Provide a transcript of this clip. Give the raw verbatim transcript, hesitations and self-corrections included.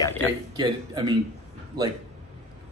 Yeah. Get, get, I mean, like.